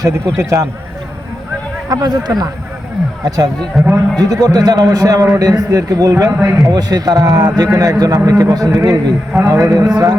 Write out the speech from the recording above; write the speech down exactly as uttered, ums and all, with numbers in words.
শাদী করতে চান? আপাতত না। আচ্ছা, য- যদি করতে চান অবশ্যই আমার অডিয়েন্সদেরকে বলবেন, অবশ্যই তারা যে কোনো একজন আপনাকে পছন্দ করবে আমার অডিয়েন্সরা।